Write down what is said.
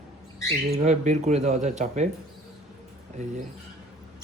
এই যে এইভাবে বের করে দেওয়া যায় চাপে, এই যে।